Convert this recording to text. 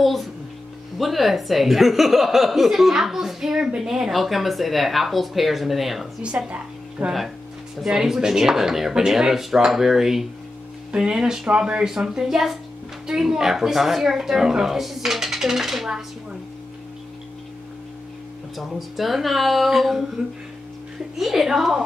What did I say? You said apples, pear, and banana. Okay, I'm gonna say that. Apples, pears, and bananas. You said that. Okay. Daddy, There's banana in there. Banana, strawberry. Banana, strawberry, something? Yes. Three more. Apricot? This is your third. This is your third to last one. It's almost done now. Eat it all.